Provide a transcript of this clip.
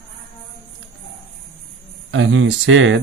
અહીં છેદ.